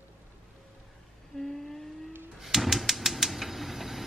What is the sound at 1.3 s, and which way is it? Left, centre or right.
Humming, centre.